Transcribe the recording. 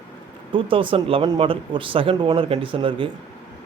2011 model, ஒரு second owner கண்டிஷனில் இருக்குது.